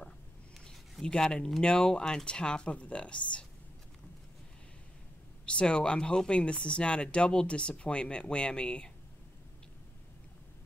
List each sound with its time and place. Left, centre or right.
0.6 s a sound: centre
1.6 s speech: centre
5.4 s speech: centre